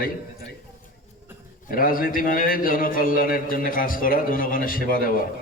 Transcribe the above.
রাজনীতি মানে জনকল্যাণের জন্য কাজ করা, জনগণের সেবা দেওয়া।